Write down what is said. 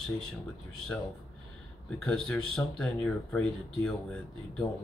With yourself, because there's something you're afraid to deal with. You don't